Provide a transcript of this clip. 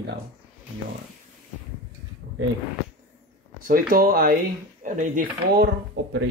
Ilaw. Yun. Okay. So ito ay ready for operation.